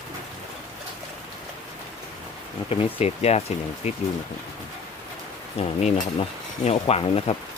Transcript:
มันจะมีเศษหญ้าเศษอย่างติดอยู่นะครับ นี่นะครับเนาะนี่เอาขวางเลยนะครับ